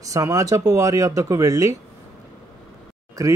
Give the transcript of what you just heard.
సమాజపు వారి యొద్దకు వెళ్ళి.